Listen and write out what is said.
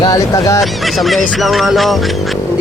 Galit agad. Isang beses lang ano, hindi.